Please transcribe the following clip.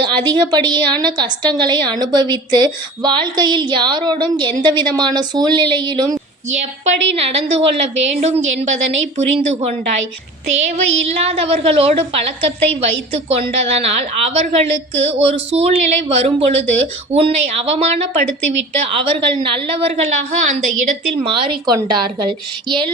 அதிகப்படியான கஷ்டங்களை அனுபவித்து வாழ்க்கையில் யாரோடும் எந்த விதமான சூழ்நிலையிலும் எப்படி நடந்து கொள்ள வேண்டும் என்பதனை புரிந்து கொண்டாய். தேவையில்லாதவர்களோடு பழக்கத்தை வைத்து கொண்டதனால் அவர்களுக்கு ஒரு சூழ்நிலை வரும்பொழுது உன்னை அவமானப்படுத்திவிட்டு அவர்கள் நல்லவர்களாக அந்த இடத்தில் மாறிக்கொண்டார்கள்.